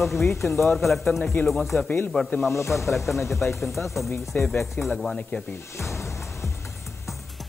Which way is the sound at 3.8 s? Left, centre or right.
Left.